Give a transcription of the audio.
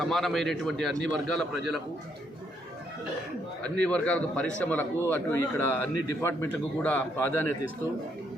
సమానమైనటువంటి అన్ని వర్గాల ప్రజలకు, అన్ని వర్గాలకు, పరిశ్రమలకు, అటు ఇక్కడ అన్ని డిపార్ట్మెంట్లకు కూడా ప్రాధాన్యత ఇస్తూ.